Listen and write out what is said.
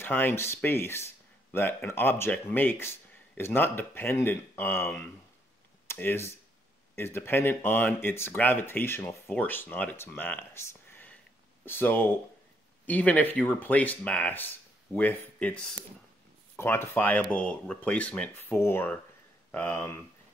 Time space that an object makes is not dependent, is dependent on its gravitational force, not its mass. So even if you replaced mass with its quantifiable replacement for